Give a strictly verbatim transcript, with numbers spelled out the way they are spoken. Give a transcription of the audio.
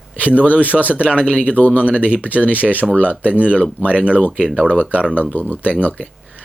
ഹിന്ദുമത വിശ്വാസത്തിലാണെങ്കിൽ എനിക്ക് തോന്നുന്നു അങ്ങനെ ദഹിപ്പിച്ചതിന് ശേഷമുള്ള തെങ്ങുകളും മരങ്ങളും ഒക്കെ ഉണ്ട് അവിടെ വെക്കാറുണ്ടെന്ന് തോന്നുന്നു, തെങ്ങൊക്കെ.